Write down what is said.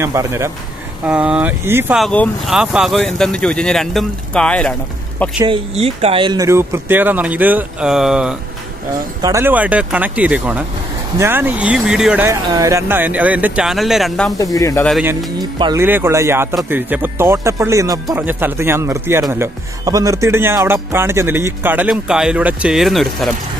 ഞാൻ പറഞ്ഞുതരാം. ഈ ഭാഗവും ആ ഭാഗവും എന്തെന്ന് ചോദിച്ചു കഴിഞ്ഞാൽ രണ്ടും കായലാണ്. പക്ഷേ ഈ കായലിനൊരു പ്രത്യേകത എന്ന് പറഞ്ഞാൽ ഇത് കടലുമായിട്ട് കണക്ട് ചെയ്തേക്കുവാണ്. ഞാൻ ഈ വീഡിയോയുടെ അതായത് എന്റെ ചാനലിലെ രണ്ടാമത്തെ വീഡിയോ ഉണ്ട്. അതായത് ഞാൻ ഈ പള്ളിയിലേക്കുള്ള യാത്ര തിരിച്ചപ്പോൾ തോട്ടപ്പള്ളി എന്ന് പറഞ്ഞ സ്ഥലത്ത് ഞാൻ നിർത്തിയായിരുന്നല്ലോ. അപ്പോൾ നിർത്തിയിട്ട് ഞാൻ അവിടെ കാണിച്ചെന്നില്ല ഈ കടലും കായലൂടെ ചേരുന്ന ഒരു സ്ഥലം.